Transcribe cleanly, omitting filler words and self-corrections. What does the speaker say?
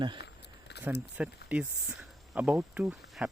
Sunset is about to happen.